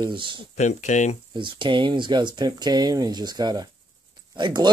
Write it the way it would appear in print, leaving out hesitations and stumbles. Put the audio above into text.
His pimp cane. His cane. He's got his pimp cane, and he's just got a... I glow.